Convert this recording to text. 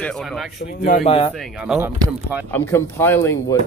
I'm actually doing the thing. I'm compiling what.